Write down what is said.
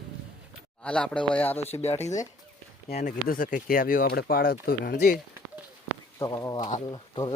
હાલ આપણે હોય આરુષી બેઠી છે, એને કીધું છે કે કેરીઓ આપણે પાડે તો ગણજી. તો હાલ.